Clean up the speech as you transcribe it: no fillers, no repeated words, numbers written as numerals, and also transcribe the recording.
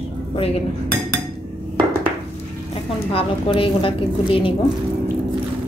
পড়ে গেল। এখন ভালো করে এগুলাকে গুলিয়ে নিব।